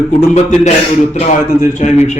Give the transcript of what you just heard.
കുടുംബത്തിന്റെ ഒരു ഉത്തരവാദിത്തം തീർച്ചയായും ഈ.